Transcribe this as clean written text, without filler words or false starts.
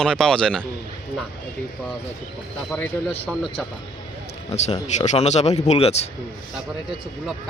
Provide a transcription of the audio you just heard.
মনে হয় পাওয়া যায় না। না, এটি পাওয়া যায় খুব কম। তারপরে এটা হলো স্বর্ণ চাপা। আচ্ছা, স্বর্ণচাপা কি ফুল গাছ? তারপরে এটা হচ্ছে গোলাপ।